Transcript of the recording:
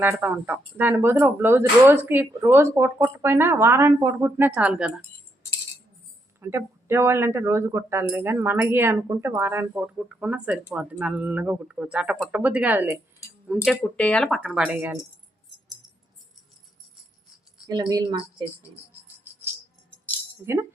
ఆడుతూ ఉంటాం. దాని బదులు ఒక బ్లౌజ్ రోజుకి రోజు ఒకటి కుట్టపోయినా వారానికి ఒకటి కుట్టినా చాలు కదా. అంటే కుట్టేవాళ్ళు అంటే రోజు కుట్టాలిలే కానీ మనకి అనుకుంటే వారానికి ఒకటి కుట్టుకున్నా సరిపోద్ది, మెల్లగా కుట్టుకోవచ్చు. అట్లా కుట్టబుద్ధి కాదులే, ఉంటే కుట్టేయాలి, పక్కన పడేయాలి. ఇలా వీలు మార్క్ చేసేయండి, ఓకేనా.